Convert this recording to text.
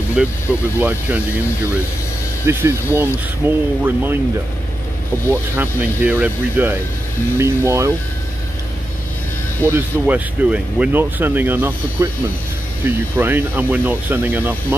Lived but with life-changing injuries. This is one small reminder of what's happening here every day. Meanwhile, what is the West doing? We're not sending enough equipment to Ukraine and we're not sending enough money.